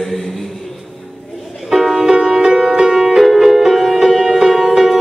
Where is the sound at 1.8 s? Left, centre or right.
Centre.